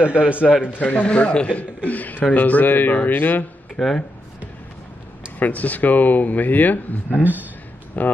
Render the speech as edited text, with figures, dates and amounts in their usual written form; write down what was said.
Set that aside in Tony's birthday. Jose box. Urena. Okay. Francisco Mejia. Mm-hmm.